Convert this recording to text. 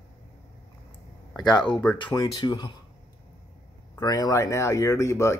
I got over 22 grand right now yearly, but